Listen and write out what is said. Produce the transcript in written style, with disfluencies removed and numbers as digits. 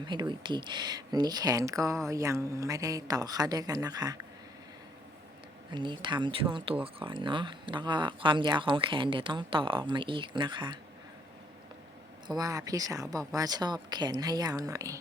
ให้ดูอีกที อันนี้แขนก็ยังไม่ได้ต่อเข้าด้วยกันนะคะ อันนี้ทำช่วงตัวก่อนเนาะ แล้วก็ความยาวของแขนเดี๋ยวต้องต่อออกมาอีกนะคะ เพราะว่าพี่สาวบอกว่าชอบแขนให้ยาวหน่อย